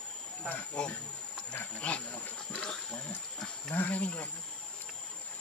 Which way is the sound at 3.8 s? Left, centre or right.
Left.